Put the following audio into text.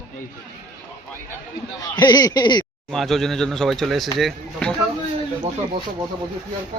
মাছ ওজনের জন্য সবাই চলে এসেছে। বসো বসো বসো বসো।